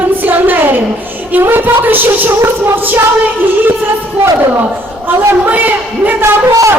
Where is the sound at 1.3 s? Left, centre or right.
Right.